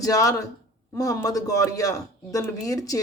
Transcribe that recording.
Jar Muhammad Goria, Dalvir.